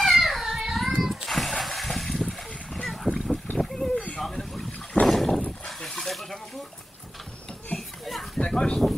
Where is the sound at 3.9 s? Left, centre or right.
Left.